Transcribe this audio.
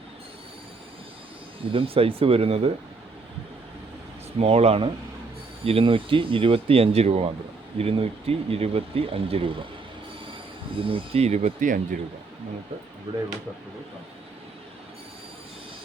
ഇതും സൈസ് വരുന്നത് സ്മോളാണ്. 225 രൂപ മാത്രം. 225 രൂപ, 225 രൂപ. നമുക്ക് ഇവിടെയുള്ള ഷർട്ടുകൾ കാണാം.